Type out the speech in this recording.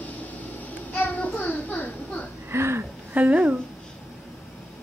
Hello.